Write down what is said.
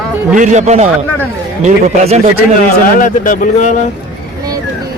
మీరు చెప్పండి, మీరు ఇప్పుడు ప్రజెంట్ వచ్చిన రీజన్? డబ్బులు కావాలా? లేదు.